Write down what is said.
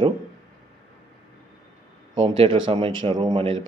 Home theatre సంబంధించిన room అనేది.